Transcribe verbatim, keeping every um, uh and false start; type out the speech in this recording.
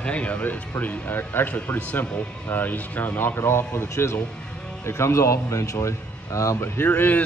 Hang of it. It's pretty, actually pretty simple. Uh, you just kind of knock it off with a chisel. It comes off eventually. Um, but here is